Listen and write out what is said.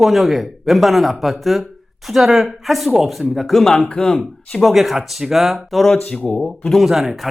권역에 웬만한 아파트 투자를 할 수가 없습니다. 그만큼 10억의 가치가 떨어지고 부동산의